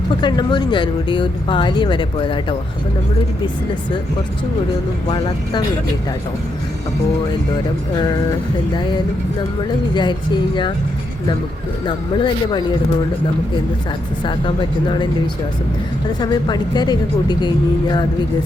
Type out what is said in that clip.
അപ്പോൾ കണ്ണമ്മോനും ഞാനും കൂടി ഒരു പാലിയം വരെ പോയതാട്ടോ. അപ്പോൾ നമ്മുടെ ഒരു ബിസിനസ് കുറച്ചും കൂടി ഒന്ന് വളർത്താൻ വേണ്ടിയിട്ടാട്ടോ. അപ്പോൾ എന്തോരം എന്തായാലും നമ്മൾ വിചാരിച്ചു കഴിഞ്ഞാൽ നമ്മൾ തന്നെ പണിയെടുക്കുന്നതുകൊണ്ട് നമുക്ക് എന്ത് സക്സസ് ആക്കാൻ പറ്റുമെന്നാണ് എന്റെ വിശ്വാസം. അതേസമയം പണിക്കാരെയൊക്കെ കൂട്ടിക്കഴിഞ്ഞ് കഴിഞ്ഞാൽ അത്.